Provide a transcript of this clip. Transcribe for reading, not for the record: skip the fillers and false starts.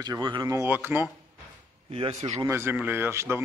Я выглянул в окно, и я сижу на земле. Я ж давно.